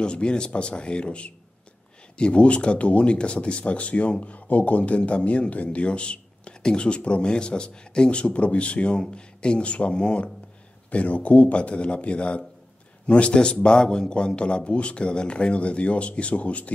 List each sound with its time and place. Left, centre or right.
0.0 s a man's voice: left